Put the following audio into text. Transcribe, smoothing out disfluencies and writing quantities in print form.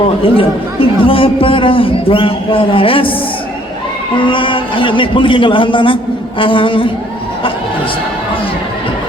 ಹೆಂಗೆ? ದ್ವಾಪರ ದ್ವಾಪರ, ಎಸ್. ಹಂಗೆ ನೆಕ್ಸ್ಟ್ ಮುಂದಕ್ಕೆ ಹಿಂಗಲ್ಲ ಅಂದಾನ.